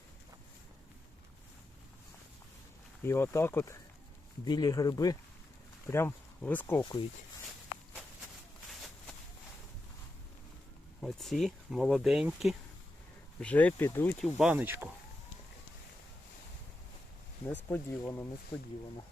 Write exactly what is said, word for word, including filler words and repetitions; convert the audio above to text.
І отак от білі гриби прям вискокують. Оці молоденькі вже підуть у баночку. Несподівано, несподівано.